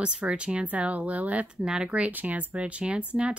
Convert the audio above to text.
For a chance at a Lilith. Not a great chance, but a chance not.